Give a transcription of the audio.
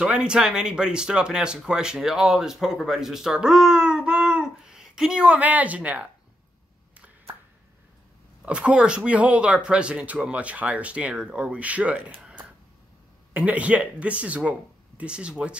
So anytime anybody stood up and asked a question, all of his poker buddies would start, boo, boo. Can you imagine that? Of course, we hold our president to a much higher standard, or we should. And yet, this is what's